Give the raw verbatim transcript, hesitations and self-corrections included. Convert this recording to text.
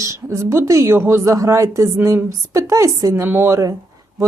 Збуди його, заграйте з ним, спитай сине море.